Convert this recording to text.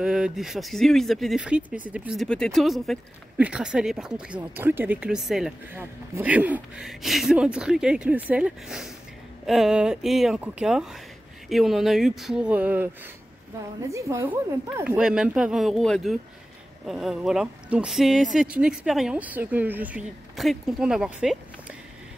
Des, enfin, excusez, ils appelaient des frites, mais c'était plus des potatoes en fait. Ultra salés. Par contre, ils ont un truc avec le sel. Vraiment, ils ont un truc avec le sel. Et un coca. Et on en a eu pour Bah, on a dit 20 euros, même pas. Ouais, même pas 20 euros à deux. Voilà. Donc c'est une expérience que je suis très contente d'avoir fait.